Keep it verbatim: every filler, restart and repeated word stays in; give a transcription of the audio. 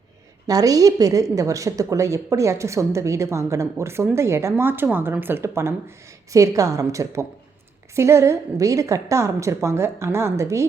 நிறைய பேர் இந்த வருஷத்துக்குள்ளே எப்படியாச்சும் சொந்த வீடு வாங்கணும், ஒரு சொந்த இடமாச்சும் வாங்கணும்னு சொல்லிட்டு பணம் சேர்க்க ஆரம்பிச்சிருப்போம். சிலர் வீடு கட்ட ஆரம்பிச்சிருப்பாங்க. ஆனால் அந்த வீடு.